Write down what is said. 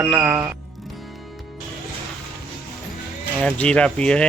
ના, જીરા પીએ છે.